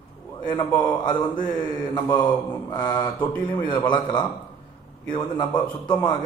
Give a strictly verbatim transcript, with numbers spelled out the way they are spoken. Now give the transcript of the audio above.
நம்ம அது வந்து நம்ம தொட்டிலையும் இதை வளர்க்கலாம். இதை வந்து நம்ம சுத்தமாக.